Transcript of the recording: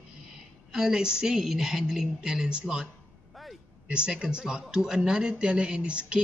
Let's say in handling talent slot, the second slot, to another talent. In this case,